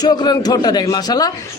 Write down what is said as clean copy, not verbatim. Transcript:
চোখ এবং ঠোঁটটা দেখেন মাশাআল্লাহ।